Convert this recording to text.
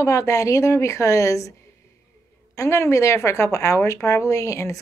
About that either, because I'm going to be there for a couple hours probably, and it's